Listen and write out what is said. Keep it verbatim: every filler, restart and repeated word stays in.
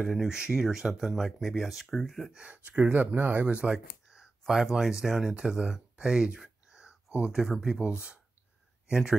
A new sheet or something, like maybe I screwed it, screwed it up. No, it was like five lines down into the page full of different people's entries.